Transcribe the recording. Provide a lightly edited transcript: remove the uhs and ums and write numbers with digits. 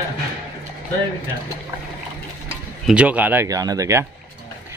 जो खा रहा है क्या आने दे क्या?